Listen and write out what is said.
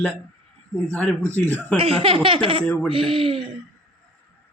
இல்லை, நீ தாடி பிடிச்சிக்கல, சேவ் பண்ணிட்டேன்.